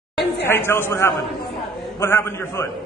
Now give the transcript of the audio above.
Hey, tell us what happened. What happened to your foot?